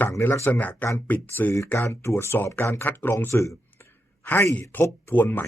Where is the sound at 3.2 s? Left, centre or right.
Left.